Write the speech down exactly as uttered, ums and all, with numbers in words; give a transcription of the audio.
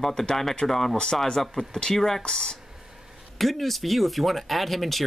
About the Dimetrodon will size up with the T-Rex. Good news for you if you want to add him into your